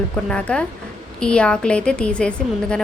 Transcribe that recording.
కలుపుకున్నాక ఈ ఆకులు అయితే తీసేసి ముందుగానే.